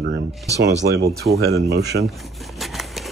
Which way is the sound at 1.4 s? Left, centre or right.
Right.